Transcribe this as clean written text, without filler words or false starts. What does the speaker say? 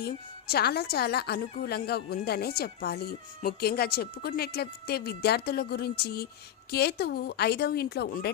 చాలా చాలా అనుకూలంగా ఉందనే చెప్పాలి. ముఖ్యంగా చెప్పుకున్నట్లయితే విద్యార్థుల గురించి కేతువు 5వ ఇంట్లో ఉండటం.